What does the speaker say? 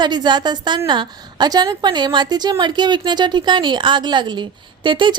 जात असताना अचानकपणे मातीचे मडके विकण्याच्या ठिकाणी आग लागली. तेथे.